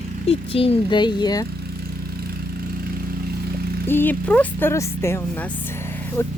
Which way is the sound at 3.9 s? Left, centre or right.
Centre.